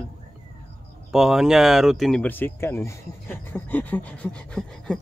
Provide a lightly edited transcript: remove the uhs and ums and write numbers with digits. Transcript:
Pohonnya rutin dibersihkan.